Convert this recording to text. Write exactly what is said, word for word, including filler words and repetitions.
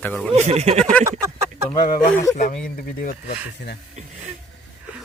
করবো। তোমরা বাবা হাসলে আমি কিন্তু ভিডিও করতে পারতেছি না।